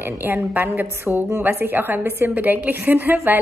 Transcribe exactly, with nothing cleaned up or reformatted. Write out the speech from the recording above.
In ihren Bann gezogen, was ich auch ein bisschen bedenklich finde, weil